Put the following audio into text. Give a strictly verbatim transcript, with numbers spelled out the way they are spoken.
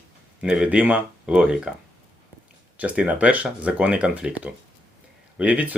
Невидима логіка. Частина перша. Закони конфлікту. Уявіть.